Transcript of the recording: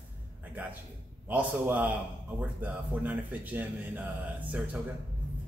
I got you. Also, I work at the 49er Fit Gym in Saratoga.